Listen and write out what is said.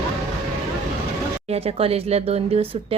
याच्या कॉलेजला 2 दिवस सुट्ट्या.